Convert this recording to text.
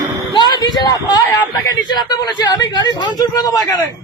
না, নিচে নাম ভাই, আপনাকে নিচে নামতে বলেছি। আমি গাড়ি ভাঙচুর করে দেবো এখানে।